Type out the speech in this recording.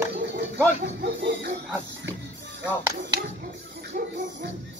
Gol.